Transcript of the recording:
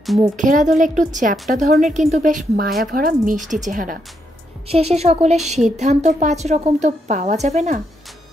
মুখের আদলে একটু চ্যাপ্টা ধরনের, কিন্তু বেশ মায়া ভরা মিষ্টি চেহারা। শেষে সকলের সিদ্ধান্ত 5 রকম তো পাওয়া যাবে না।